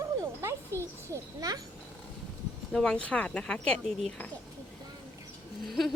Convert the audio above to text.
หนูได้ secret นะ ระวังขาดนะคะ แกะดีๆค่ะ เก็บผิดด้านค่ะ